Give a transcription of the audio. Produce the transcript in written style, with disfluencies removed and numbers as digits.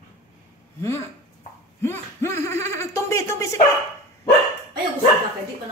Tumbi, tumbi, sige. Ayaw gusto ka kay di pa.